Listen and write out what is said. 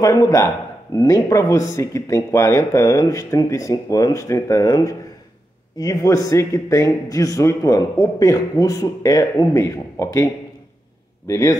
Vai mudar, nem para você que tem 40 anos, 35 anos, 30 anos e você que tem 18 anos. O percurso é o mesmo, ok? Beleza?